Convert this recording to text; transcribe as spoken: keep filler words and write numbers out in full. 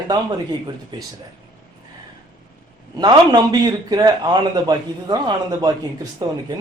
இரண்டாம் வருகை குறித்து பேசுறார். நாம் நம்பி இருக்கிற ஆனந்த பாக்கியம் இதுதான். ஆனந்த பாக்கியம் கிறிஸ்தவனுக்கு.